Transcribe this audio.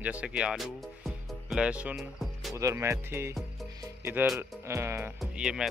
जैसे कि आलू, लहसुन, उधर मेथी, इधर ये।